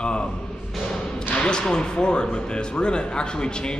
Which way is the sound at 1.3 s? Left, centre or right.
Left.